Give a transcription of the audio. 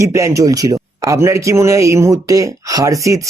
কি প্ল্যান চলছিল? আপনার কি মনে হয় এই মুহূর্তে হর্ষিত